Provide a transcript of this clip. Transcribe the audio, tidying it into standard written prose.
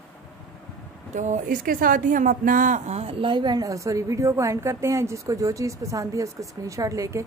तो इसके साथ ही हम अपना live and sorry video को एंड करते हैं। जिसको जो चीज़ पसंद है उसका स्क्रीनशॉट लेके।